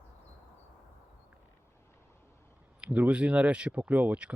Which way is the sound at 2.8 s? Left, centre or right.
Centre.